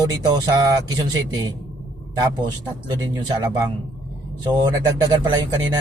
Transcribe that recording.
Dito sa Quezon City, tapos tatlo din yun sa Alabang. So nadagdagan pala yung kanina.